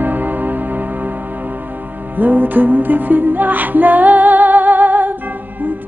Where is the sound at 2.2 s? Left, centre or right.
Right.